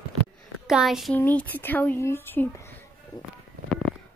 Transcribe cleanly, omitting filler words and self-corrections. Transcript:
Guys, you need to tell YouTube.